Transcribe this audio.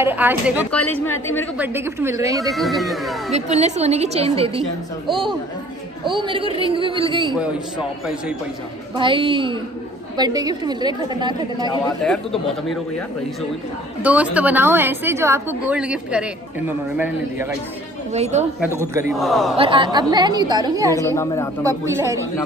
और आज देखो कॉलेज में आते ही मेरे को बर्थडे गिफ्ट मिल रहे हैं। ये देखो विपुल ने सोने की चेन दे दी। ओ मेरे को रिंग भी मिल गई। पैसा ही पैसा भाई, बर्थडे गिफ्ट मिल रहे हैं खतरनाक खतरनाक। क्या बात है यार, तू तो बहुत अमीर हो गई यार, रईस हो गई तू। दोस्त बनाओ ऐसे जो आपको गोल्ड गिफ्ट करे। इन दोनों ने, मैंने नहीं दिया गाइस। वही तो, मैं तो खुद गरीब हूँ। और अब मैं नहीं उतारूंगी आज ना मेरे हाथों में बप्पी लहरी।